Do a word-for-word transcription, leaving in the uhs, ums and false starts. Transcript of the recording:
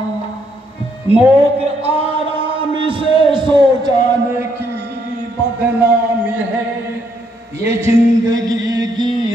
मौत आराम से सो जाने की बदनामी है, ये जिंदगी।